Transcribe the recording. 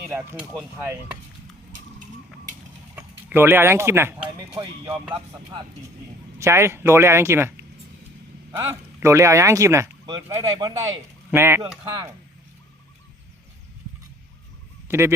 นี่แหละคือคนไทย โหลดแล้วยังคลิปนะ คนไทยไม่ค่อยยอมรับสภาพจริง ใช้โหลดแล้วยังคลิปนะ ๆฮะ โหลดแล้วยังคลิปนะ เปิดไว้ได้บอนได้ แน่ เครื่องข้าง จะได้